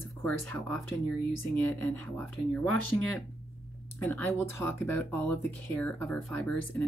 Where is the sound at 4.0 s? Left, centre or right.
Centre.